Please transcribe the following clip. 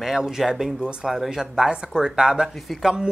Já é bem doce, a laranja dá essa cortada e fica